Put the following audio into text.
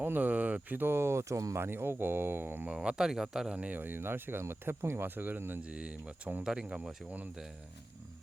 오늘 비도 좀 많이 오고 뭐 왔다리 갔다리 하네요. 이 날씨가 뭐 태풍이 와서 그랬는지 뭐 종다리인가 뭐씩 오는데.